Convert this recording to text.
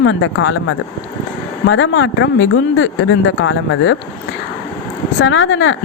வந்த காலம் அது. மதமாற்றம் மிகுந்து இருந்த காலம் அது. சனாதன